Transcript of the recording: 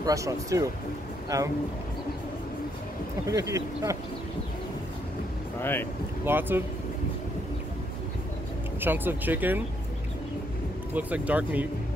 Restaurants too. All right, lots of chunks of chicken. Looks like dark meat.